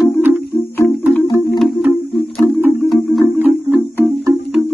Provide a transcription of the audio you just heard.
(no speech)